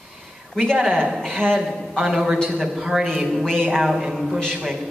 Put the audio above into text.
We gotta head on over to the party way out in Bushwick.